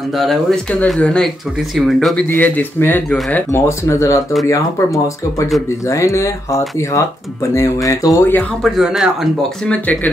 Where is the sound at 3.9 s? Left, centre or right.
Left.